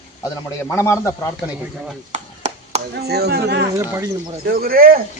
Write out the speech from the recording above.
அது நம்முடைய மனமார்ந்த பிரார்த்தனைகள். சிவகுரு.